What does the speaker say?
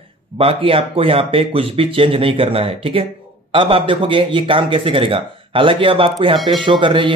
बाकी आपको यहाँ पे कुछ भी चेंज नहीं करना है, ठीक है। अब आप देखोगे ये काम कैसे करेगा। हालांकि अब आपको यहाँ पे शो कर रही है।